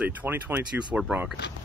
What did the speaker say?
A 2022 Ford Bronco.